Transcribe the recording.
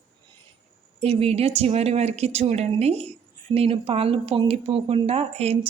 ఈ వీడియో చివరి వరకు చూడండి. నేను పాలు పొంగిపోకుండా ఏం